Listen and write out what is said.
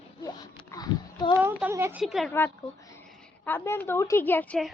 તો હવે હું તમને એક સિક્રેટ વાત કહું. આ બેન તો ઉઠી ગયા છે.